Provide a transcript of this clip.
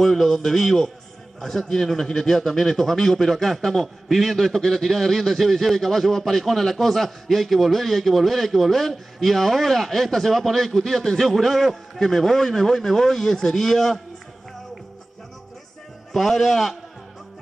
Pueblo donde vivo. Allá tienen una jineteada también estos amigos, pero acá estamos viviendo esto que la tirada de rienda, lleve, lleve, caballo, va parejona la cosa, y hay que volver, y hay que volver, hay que volver. Y ahora esta se va a poner discutida, atención jurado, que me voy, me voy, me voy, y sería para...